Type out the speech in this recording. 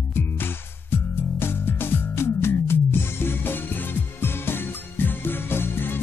(no speech)